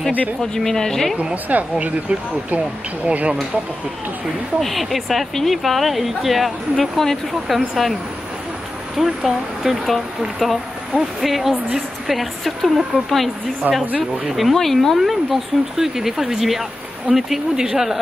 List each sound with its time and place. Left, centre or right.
0.4 s speech: centre
1.3 s speech: right
4.6 s speech: centre
8.9 s speech: centre
13.6 s speech: right
14.2 s speech: centre